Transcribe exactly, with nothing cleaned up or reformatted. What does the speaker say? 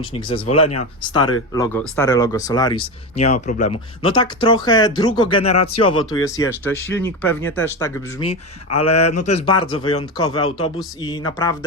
Zezwolenia, stary logo, stare logo Solaris, nie ma problemu. No tak trochę drugogeneracjowo tu jest jeszcze, silnik pewnie też tak brzmi, ale no to jest bardzo wyjątkowy autobus i naprawdę.